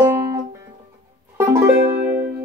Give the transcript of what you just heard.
(no speech)